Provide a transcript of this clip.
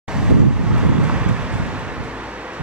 (no speech)